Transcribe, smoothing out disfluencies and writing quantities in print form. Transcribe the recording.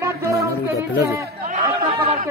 Nana ru da pela.